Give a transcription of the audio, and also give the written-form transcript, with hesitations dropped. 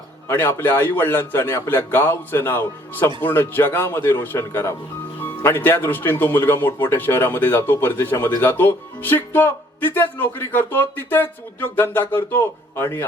आणि आपल्या आई वडिलांचं आणि आपल्या गावचं नाव संपूर्ण जगामध्ये रोशन करावं. आणि त्या दृष्टीने तो मुलगा मोठमोठ्या शहरामध्ये जातो, परदेशामध्ये जातो, शिकतो, तिथेच नोकरी करतो, तिथेच उद्योगधंदा करतो आणि.